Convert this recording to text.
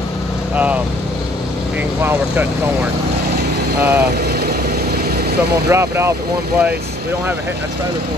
And while we're cutting corn. So I'm gonna drop it off at one place. We don't have a trailer for